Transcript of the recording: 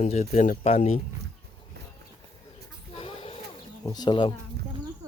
যেহেতু এখানে পানি। সালাম।